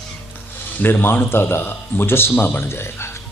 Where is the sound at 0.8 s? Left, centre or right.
Left.